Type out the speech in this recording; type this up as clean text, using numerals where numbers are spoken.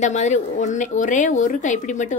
இந்த மாதிரி ஒரே ஒரு கைப்பிடி மட்டும்.